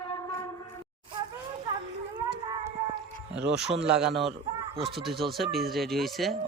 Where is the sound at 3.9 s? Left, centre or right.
Centre.